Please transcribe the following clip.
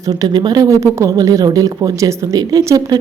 ఉంటుంది. మరోవైపు కోమలి రౌడీలకు ఫోన్ చేస్తుంది. నేను చెప్పినట్టు.